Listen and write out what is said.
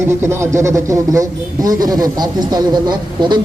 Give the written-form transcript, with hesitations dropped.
ജീവിക്കുന്ന ആ ജനതയ്ക്ക് മുമ്പിലെ ഭീകരരെ പാകിസ്ഥാനിൽ വന്ന കൊടും.